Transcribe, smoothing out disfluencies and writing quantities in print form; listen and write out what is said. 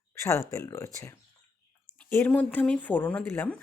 সাদা তেল রয়েছে। এর মধ্যে আমি ফোড়নও দিলাম।